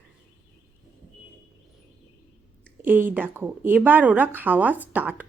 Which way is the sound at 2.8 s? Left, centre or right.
Centre.